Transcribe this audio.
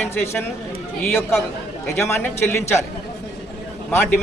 Compensation ఈ యొక్క యజమాన్యం చెల్లించాలి. మా డిమాండ్.